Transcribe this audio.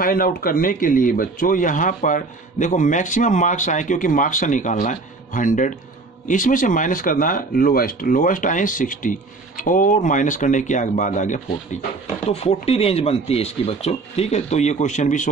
Find out करने के लिए बच्चों यहाँ पर देखो मैक्सिमम मार्क्स आए, क्योंकि मार्क्स का निकालना है 100, इसमें से माइनस करना है लोवेस्ट, लोवेस्ट आए 60 और माइनस करने के बाद आ गया 40, तो 40 रेंज बनती है इसकी बच्चों, ठीक है। तो ये क्वेश्चन भी।